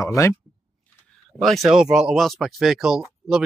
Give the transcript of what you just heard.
Outerlane. Like I say, overall, a well-spec'd vehicle, lovely.